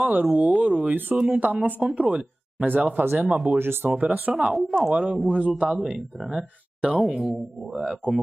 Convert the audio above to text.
O ouro, isso não está no nosso controle. Mas ela fazendo uma boa gestão operacional, uma hora o resultado entra, né? Então, como